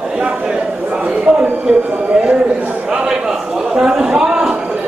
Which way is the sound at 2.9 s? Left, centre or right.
Centre.